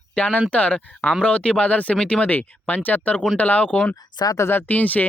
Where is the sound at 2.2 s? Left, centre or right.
Left.